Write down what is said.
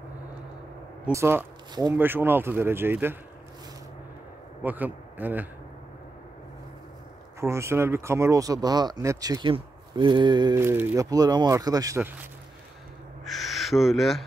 Bu 15-16 dereceydi. Bakın yani profesyonel bir kamera olsa daha net çekim yapılır ama arkadaşlar şöyle.